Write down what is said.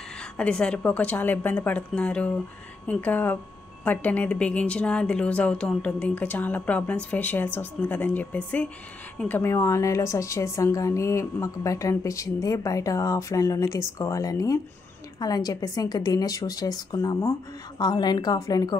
అది సరిపోక చాలా ఇబ్బంది పడుతున్నారు. ఇంకా పట్టు అనేది బిగించినా అది లూజ్ అవుతూ ఉంటుంది. ఇంకా చాలా ప్రాబ్లమ్స్ ఫేస్ చేయాల్సి వస్తుంది కదని చెప్పేసి ఇంకా మేము ఆన్లైన్లో సెర్చ్ చేసాం, కానీ మాకు బెటర్ అనిపించింది బయట ఆఫ్లైన్లోనే తీసుకోవాలని. అలా అని చెప్పేసి ఇంకా దీన్నే చూస్ చేసుకున్నాము. ఆన్లైన్కి ఆఫ్లైన్కి.